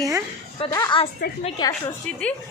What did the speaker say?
पता है आज तक मैं क्या सोचती थी?